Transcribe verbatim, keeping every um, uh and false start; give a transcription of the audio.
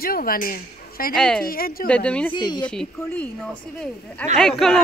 Giovane, cioè i denti è giovane. Eh, Del duemilasedici. Sì, è piccolino, si vede. Eccolo.